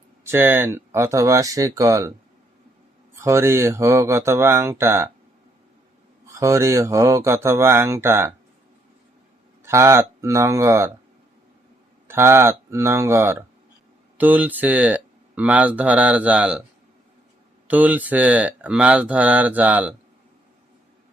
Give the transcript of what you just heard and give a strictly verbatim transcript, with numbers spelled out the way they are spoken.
Chain অথবা শিকল। খড়ি, হুক অথবা আংটা। খড়ি, হুক অথবা আংটা। থাত নোঙর। থাত নোঙর। তুলছে মাছ ধরার জাল। তুলছে মাছ ধরার জাল।